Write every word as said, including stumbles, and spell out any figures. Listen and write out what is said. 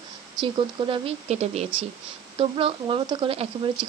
চিকন করে আমি কেটে নিয়েছি। তোমরাও আমার মতো করে একেবারে চিকন।